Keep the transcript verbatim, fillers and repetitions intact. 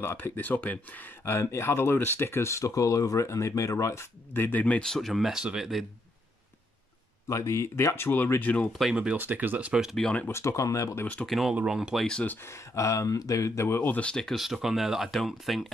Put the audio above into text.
That I picked this up in. Um, it had a load of stickers stuck all over it, and they'd made a right. They'd, they'd made such a mess of it. They'd like the, the actual original Playmobil stickers that are supposed to be on it were stuck on there, but they were stuck in all the wrong places. Um, there, there were other stickers stuck on there that I don't think